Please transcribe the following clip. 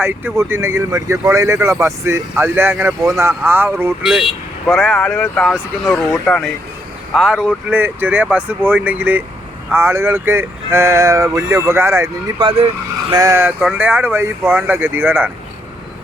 Height കൂട്ടിയിട്ടുണ്ടെങ്കിൽ medical കോളേജിലേക്കുള്ള bus അതിലെ അങ്ങനെ പോകുന്ന ആ റൂട്ടിൽ കുറേ ആളുകൾ താമസിക്കുന്ന റൂട്ടാണ്. ആ റൂട്ടിൽ ചെറിയ ബസ് പോയിട്ടുണ്ടെങ്കിൽ ആളുകൾക്ക് വലിയ ഉപകാരമായിരുന്നു. ഇനിയിപ്പോൾ അത് തൊണ്ടയാട് വഴി പോകേണ്ട ഗതികേടാണ്.